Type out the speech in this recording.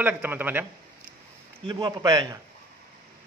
Lagi teman-teman ya. Ini bunga pepayanya.